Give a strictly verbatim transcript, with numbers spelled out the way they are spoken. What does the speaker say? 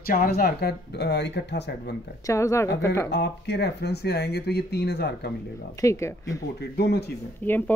चार हजार का इकट्ठा सेट बनता है। चार हजार का। अगर आपके रेफरेंस से आएंगे तो ये तीन हजार का मिलेगा। ठीक है। इम्पोर्टेड दोनों चीजें। ये।